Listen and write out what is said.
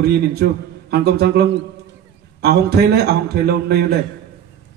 Rin in chu han kom chang klong a hong thei le a hong thei lo nei le.